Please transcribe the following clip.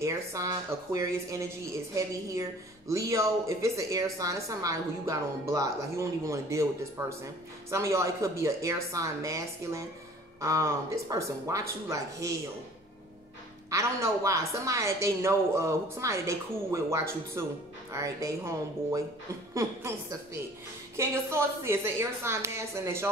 Air sign, Aquarius energy is heavy here. Leo, if it's an air sign, it's somebody who you got on block. Like, you don't even want to deal with this person. Some of y'all, it could be an air sign masculine. This person watch you like hell. I don't know why. Somebody that they know, somebody that they cool with watch you too. All right, they homeboy. It's a fit. King of Swords is here. It's an air sign masculine that y'all.